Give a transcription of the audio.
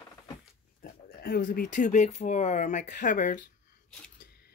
It was gonna be too big for my cupboard.